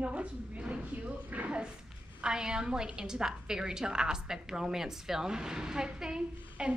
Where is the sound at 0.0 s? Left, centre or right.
Right.